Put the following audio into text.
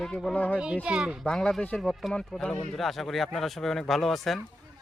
একে বলা হয় দেশি ইলিশ। বাংলাদেশের বর্তমান প্রধান। বন্ধুরা, আশা করি আপনারা সবাই অনেক ভালো আছেন।